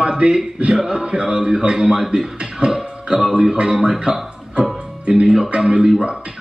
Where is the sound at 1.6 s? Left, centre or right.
Right.